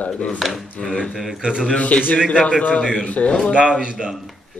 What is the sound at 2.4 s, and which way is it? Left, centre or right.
Speech, left.